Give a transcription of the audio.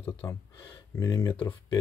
Это там миллиметров